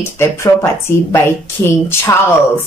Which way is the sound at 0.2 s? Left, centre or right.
Left.